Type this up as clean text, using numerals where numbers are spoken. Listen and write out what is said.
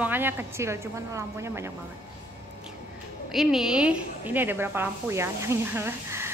Ruangannya kecil, cuman lampunya banyak banget. Ini ada berapa lampu ya yang nyala?